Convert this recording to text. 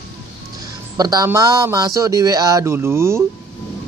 Pertama, masuk di WA dulu.